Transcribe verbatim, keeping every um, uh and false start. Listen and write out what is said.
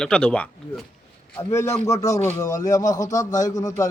একটা দেবা। আমি এলাম ঘটক রজব আলী, আমার কথাত নাই কোনো।